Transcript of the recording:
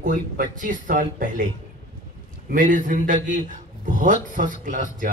कोई 25 साल पहले मेरी जिंदगी बहुत फर्स्ट क्लास जा।